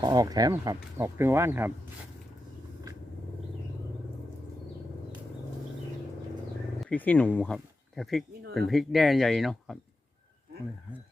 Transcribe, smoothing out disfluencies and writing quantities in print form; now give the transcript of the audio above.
ออกแถมครับ ออกตึงวันครับ พริกขี้หนูครับ แต่พริกเป๋นพริกแด้ใหญ่เนาะครับ